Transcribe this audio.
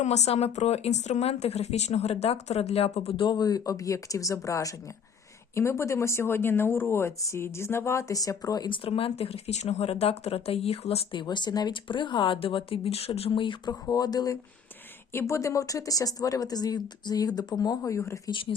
Саме про інструменти графічного редактора для побудови об'єктів зображення. І ми будемо сьогодні на уроці дізнаватися про інструменти графічного редактора та їх властивості, навіть пригадувати більше, адже ми їх проходили. І будемо вчитися створювати за їх допомогою графічні.